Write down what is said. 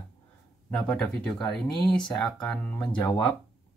Nah, pada video kali ini saya akan menjawab